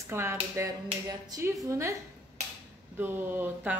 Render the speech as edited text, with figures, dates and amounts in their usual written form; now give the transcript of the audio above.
Claro, deram negativo, né? Do tá.